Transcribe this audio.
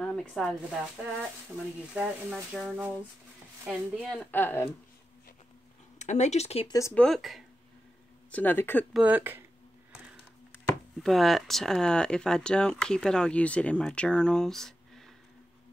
I'm excited about that. I'm going to use that in my journals. And then I may just keep this book. It's another cookbook. But if I don't keep it, I'll use it in my journals.